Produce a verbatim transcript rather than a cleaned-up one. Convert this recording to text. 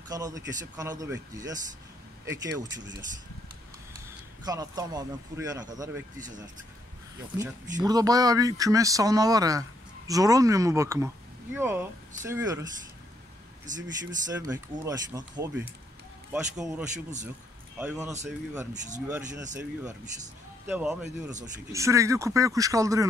Kanadı kesip kanadı bekleyeceğiz. Ekeğe uçuracağız. Kanat tamamen kuruyana kadar bekleyeceğiz artık. Yapacak bir şey yok. Burada bayağı bir kümes salma var ha. Zor olmuyor mu bakımı? Yo, seviyoruz. Bizim işimiz sevmek, uğraşmak, hobi. Başka uğraşımız yok. Hayvana sevgi vermişiz, güvercine sevgi vermişiz. Devam ediyoruz o şekilde. Sürekli kupaya kuş kaldırıyorsun.